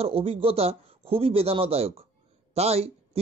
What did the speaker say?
অভিজ্ঞতা খুবই বেদনাদায়ক। তাই।